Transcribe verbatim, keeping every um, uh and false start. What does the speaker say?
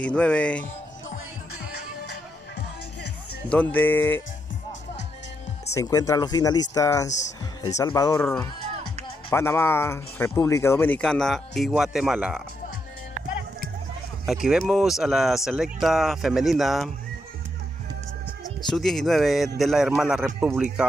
diecinueve, donde se encuentran los finalistas El Salvador, Panamá, República Dominicana y Guatemala. Aquí vemos a la selecta femenina sub diecinueve de la hermana República.